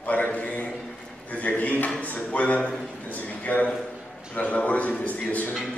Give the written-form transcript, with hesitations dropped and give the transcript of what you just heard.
Para que desde aquí se puedan intensificar las labores de investigación.